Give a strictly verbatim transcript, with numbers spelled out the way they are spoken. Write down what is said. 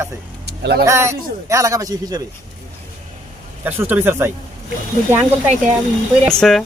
আছে এলাকাবাসী হিসেবে এর সুষ্ঠু বিচার চাই। দুটি আঙ্গুল কাইটে। আছে।